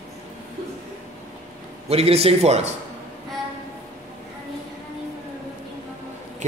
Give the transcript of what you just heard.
What are you going to sing for us? Honey, honey from the movie Mamma Mia.